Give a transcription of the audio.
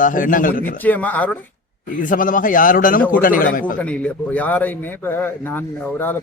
எண்ணங்கள் இருக்கிறது. நிச்சயமா யாரோட இது சம்பந்தமாக யாருடனும் கூட்டணிகள் அமைப்பது? கூட்டணி இல்லை. இப்போ யாரையுமே இப்போ நான் ஒரு ஆளை.